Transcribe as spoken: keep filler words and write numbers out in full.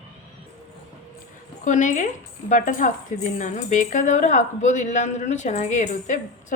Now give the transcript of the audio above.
ಕೊನೆಗೆ ಬಟರ್ ಹಾಕ್ತಿದ್ದೀನಿ ನಾನು. ಬೇಕಾದವರು ಹಾಕ್ಬೋದು, ಇಲ್ಲಾಂದ್ರೂ ಚೆನ್ನಾಗೇ ಇರುತ್ತೆ.